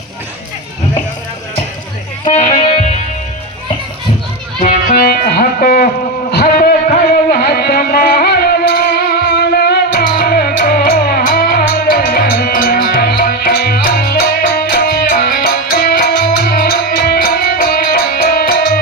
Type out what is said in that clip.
હાકો હાકો ખરવાત મારવાણ.